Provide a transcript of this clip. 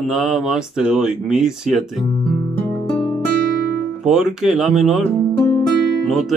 Nada más te doy, mi 7. Porque la menor no